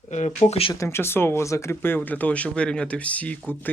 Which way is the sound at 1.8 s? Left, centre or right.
Left.